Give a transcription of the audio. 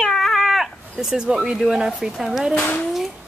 This is what we do in our free time, right, Amy?